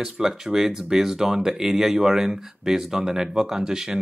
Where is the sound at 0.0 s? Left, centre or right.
Centre.